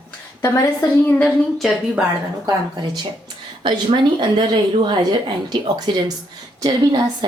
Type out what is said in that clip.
તમારા શરીરની અંદરની ચરબી બાળવાનું કામ કરે છે. અજમાની અંદર રહેલું હાજર એન્ટીઓક્સિડન્ટ્સ ચરબીના.